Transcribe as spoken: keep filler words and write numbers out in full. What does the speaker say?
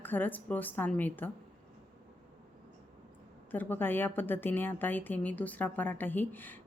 खरंच प्रोत्साहन मिळतं. तर बघा, या पद्धतीने आता इथे मी दुसरा पराठाही.